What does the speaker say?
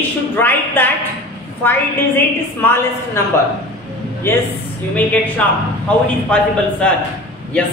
Should write that 5-digit smallest number. Yes, you may get shocked. How it is possible, sir? Yes.